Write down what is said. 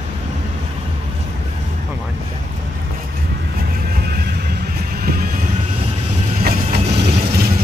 Come on.